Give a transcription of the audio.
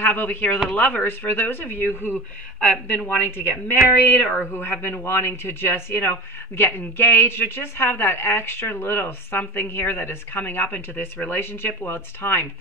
Have over here the Lovers. For those of you who have been wanting to get married or who have been wanting to just, you know, get engaged or just have that extra little something here that is coming up into this relationship, well, it's time.